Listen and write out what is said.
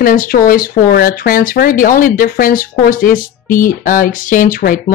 Excellent choice for a transfer. The only difference, of course, is the exchange rate.